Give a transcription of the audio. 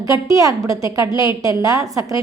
ಗಟ್ಟಿ ಆಗಿಬಿಡುತ್ತೆ ಕಡಲೆ ಹಿಟ್ಟೆಲ್ಲ ಸಕ್ಕರೆ.